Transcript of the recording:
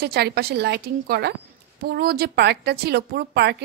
চারিপাশে লাইটিং করা। পুরো যে পার্কটা ছিল, পুরো পার্কের।